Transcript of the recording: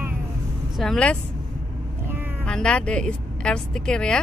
Zwemles? Ja. Vandaag de eerste keer, ya?